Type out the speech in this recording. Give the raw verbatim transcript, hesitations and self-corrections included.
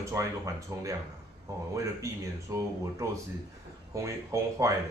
抓一个缓冲量啦，哦，为了避免说我豆子烘烘坏了。